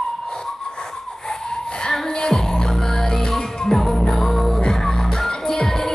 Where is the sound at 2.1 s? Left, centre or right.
Centre.